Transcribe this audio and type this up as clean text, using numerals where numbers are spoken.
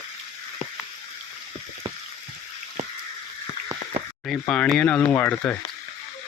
आणि पाणी आहे ना अजून वाढतं आहे.